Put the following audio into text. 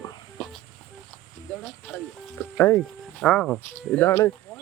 ഏയ് ആ ഇതാണ്.